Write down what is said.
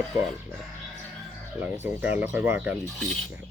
ก่อนนะครับ หลังสงกรานต์แล้วค่อยว่ากันอีกทีนะครับ